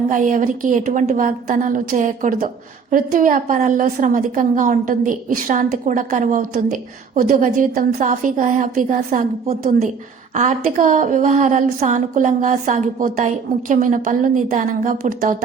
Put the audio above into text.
ఎవరికి ఎటువంటి వాగ్దానాలు చేయకూడదు. వృత్తి వ్యాపారాల్లో శ్రమ అధికంగా ఉంటుంది. విశ్రాంతి కూడా కరువు అవుతుంది. ఉద్యోగ జీవితం సాఫీగా హ్యాపీగా సాగిపోతుంది. ఆర్థిక వ్యవహారాలు సానుకూలంగా సాగిపోతాయి. ముఖ్యమైన పనులు నిదానంగా పూర్తవుతాయి.